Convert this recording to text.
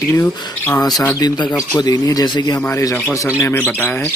7 दिन तक आपको देनी है, जैसे कि हमारे जाफ़र सर ने हमें बताया है।